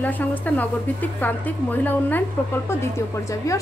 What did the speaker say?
সংস্থা নগরভিত্তিক প্রান্তিক মহিলা উন্নয়ন প্রকল্প দ্বিতীয় পর্যায়।